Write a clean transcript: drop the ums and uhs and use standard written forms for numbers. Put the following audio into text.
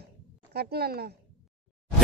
కట్టనన్నా.